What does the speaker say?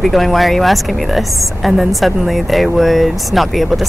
Be going, "Why are you asking me this?" And then suddenly they would not be able to